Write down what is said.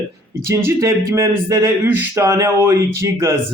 İkinci tepkimemizde de 3 tane O2 gazı.